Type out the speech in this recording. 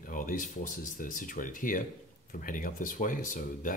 or these forces that are situated here, from heading up this way. So